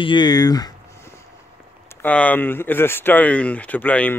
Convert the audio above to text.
You, is a stone to blame?